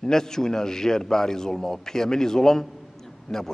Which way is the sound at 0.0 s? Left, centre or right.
Centre.